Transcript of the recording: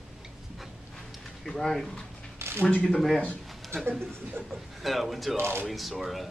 Hey, Ryan, where'd you get the mask? I went to a Halloween store.